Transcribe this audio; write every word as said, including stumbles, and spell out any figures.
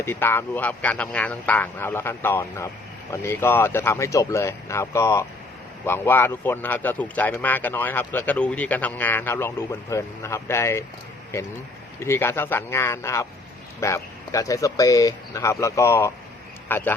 ติดตามดูครับการทำงานต่างๆนะครับ และขั้นตอนนะครับ วันนี้ก็จะทำให้จบเลยนะครับ ก็ หวังว่าทุกคนนะครับจะถูกใจไม่มากก็น้อยครับ แล้วก็ดูวิธีการทำงานนะครับ ลองดูเพลินๆนะครับ ได้เห็นวิธีการสร้างสรรค์งานนะครับ แบบการใช้สเปรย์นะครับ แล้วก็ อาจจะ